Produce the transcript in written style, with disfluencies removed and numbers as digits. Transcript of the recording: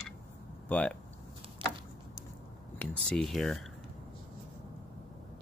But you can see here.